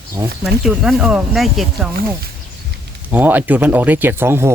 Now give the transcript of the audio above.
เหมือนจุดมันออกได้726 อ๋อจุดมันออกได้726